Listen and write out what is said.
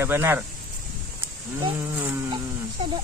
Banar.